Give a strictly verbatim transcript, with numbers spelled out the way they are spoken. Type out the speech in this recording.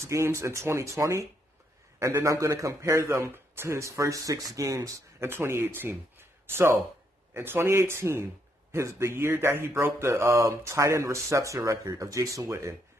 Games in twenty twenty, and then I'm gonna compare them to his first six games in twenty eighteen. So, in twenty eighteen, his the year that he broke the um, tight end reception record of Jason Witten,